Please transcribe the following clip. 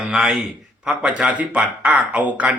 ไงพรรคประชาธิปัตย์อ้างเอาการ